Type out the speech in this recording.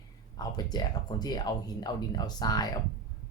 เอาไปแจกกับคนที่เอาหินเอาดินเอาทรายเอา